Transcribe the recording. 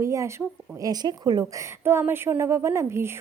আসুক, এসে খুলুক। তো আমার সোনা বাবা না ভীষণ।